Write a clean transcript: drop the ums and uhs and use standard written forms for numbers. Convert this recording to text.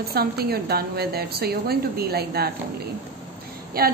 Something, you're done with it. So you're going to be like that only. Yeah,